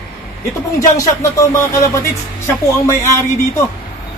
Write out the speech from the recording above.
Ito pong junk shop na to, mga kalapatids, siya po ang may-ari dito.